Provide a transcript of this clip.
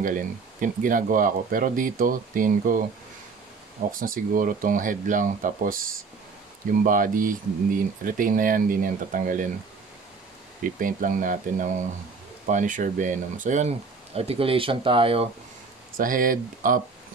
Ginagawa ko. Pero dito, tingin ko, ox na siguro tong head lang. Tapos, yung body, hindi, retain na yan, hindi na yan tatanggalin. Repaint lang natin ng Punisher Venom. So yun, articulation tayo sa head, up.